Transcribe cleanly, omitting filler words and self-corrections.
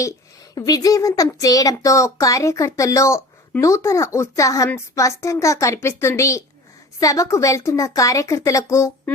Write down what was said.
విజయవంతం చేయడంతో కార్యకర్తల్లో నూతన ఉత్సాహం స్పష్టంగా కనిపిస్తుంది. సభకు వెళ్తున్న కార్యకర్తలకు